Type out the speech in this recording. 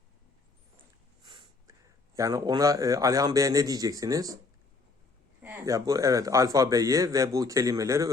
Yani ona Alihan Bey'e ne diyeceksiniz? He. Ya bu evet alfabeyi ve bu kelimeleri.